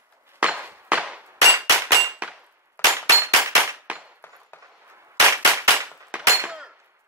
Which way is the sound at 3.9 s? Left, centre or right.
Centre.